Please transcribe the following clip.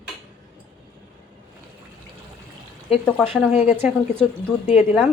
এই তো কষানো হয়ে গেছে, এখন কিছু দুধ দিয়ে দিলাম।